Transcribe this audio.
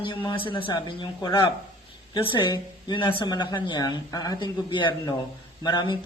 Yung mga sinasabi niyong corrupt. Kasi yung nasa Malacanang, ang ating gobyerno, maraming